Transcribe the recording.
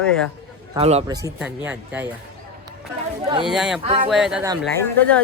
આવે. ચાલો, આપણે સીધા ત્યાં જ જઈએ. અહીંયા પૂગવા આવ્યા હતા, આમ લાઈન તો જો.